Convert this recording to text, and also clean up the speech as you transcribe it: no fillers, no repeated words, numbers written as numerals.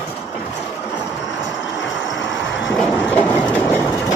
(no speech)